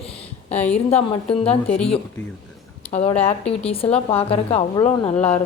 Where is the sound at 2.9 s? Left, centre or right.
Left.